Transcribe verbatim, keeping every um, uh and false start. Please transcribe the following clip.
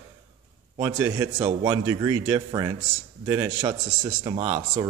Once it hits a one degree difference, then it shuts the system off. So